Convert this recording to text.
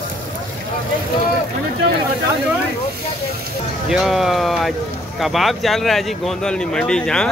यो आज कबाब चल रहा है जी गोंदल नी मंडी जहाँ।